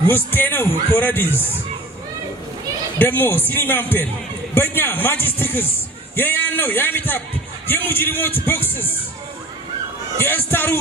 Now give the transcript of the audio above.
ውስጤ ነው ኮረዲስ ደሞ ሲኒማ አምፔር በእኛ ማጀስቲክስ የያን ነው የአሚታብ የሙጅሪሞች ቦክስስ የስታሩ።